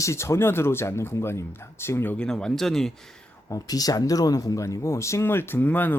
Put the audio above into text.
빛이 전혀 들어오지 않는 공간입니다. 지금 여기는 완전히 빛이 안 들어오는 공간이고 식물 등만으로.